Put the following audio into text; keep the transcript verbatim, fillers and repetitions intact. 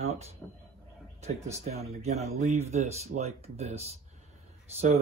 Out, take this down, and again, I leave this like this so